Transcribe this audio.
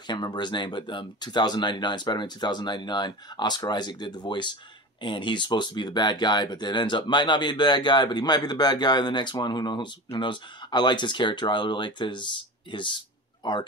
Can't remember his name, but 2099, Spider-Man 2099, Oscar Isaac did the voice, and he's supposed to be the bad guy, but then ends up might not be the bad guy, but he might be the bad guy in the next one. Who knows? Who knows? I liked his character. I really liked his arc.